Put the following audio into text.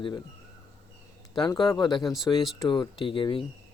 দিবেন। ডান করার পর দেখেন switch to T gaming.